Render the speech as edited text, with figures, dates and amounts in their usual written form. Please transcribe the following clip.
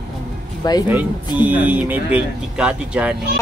20. May 20 ka, Ate Janet.